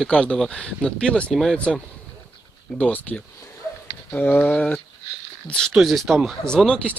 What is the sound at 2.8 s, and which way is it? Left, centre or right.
Speech, left.